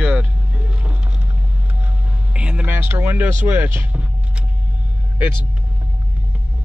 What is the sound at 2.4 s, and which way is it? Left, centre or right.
Speech, right.